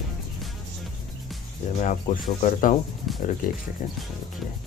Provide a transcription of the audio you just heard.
ये मैं आपको शो करता हूँ, रुकिए एक सेकेंड, रुकिए।